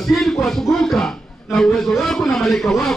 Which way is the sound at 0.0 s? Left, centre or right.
Centre.